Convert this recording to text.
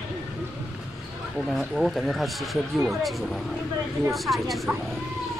我感觉他骑车比我技术还好，比我骑车技术还。